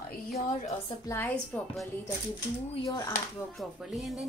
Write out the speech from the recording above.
your supplies properly, that you do your artwork properly, and then